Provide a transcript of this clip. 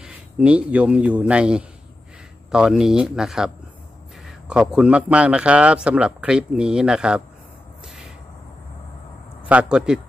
นิยมอยู่ใน ตอนนี้นะครับ ขอบคุณมากๆนะครับสำหรับคลิปนี้นะครับ ฝากกดติด